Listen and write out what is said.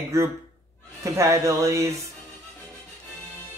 Group compatibilities.